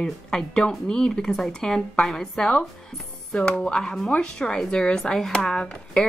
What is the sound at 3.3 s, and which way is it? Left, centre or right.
Speech, centre.